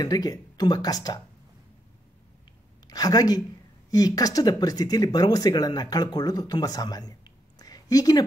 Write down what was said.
ಜನರಿಗೆ ತುಂಬ ಕಷ್ಟ. ಹಾಗಾಗಿ ಈ ಕಷ್ಟದ ಪರಿಸ್ಥಿತಿಯಲ್ಲಿ ಭರವಸೆಗಳನ್ನು ಕಳ್ಕೊಳ್ಳೋದು ತುಂಬ ಸಾಮಾನ್ಯ. ಈಗಿನ.